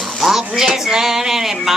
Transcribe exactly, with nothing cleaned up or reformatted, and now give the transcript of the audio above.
Yes.